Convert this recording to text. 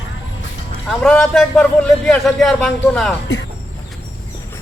আমরা রাতে একবার বললে বিয়া শাদি আর ভাঙতো না।